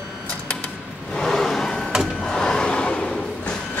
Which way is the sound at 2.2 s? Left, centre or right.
Centre.